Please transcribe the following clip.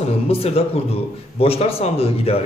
Mısır'da kurduğu Borçlar Sandığı İdaresi.